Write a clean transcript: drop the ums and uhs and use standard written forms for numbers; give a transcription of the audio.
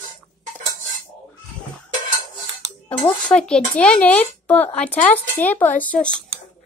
It looks like it did it, but I tested it, but it's just.